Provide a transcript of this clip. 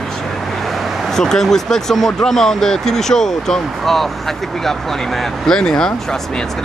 So can we expect some more drama on the TV show, Tom? Oh, I think we got plenty, man. Plenty, huh? Trust me, it's going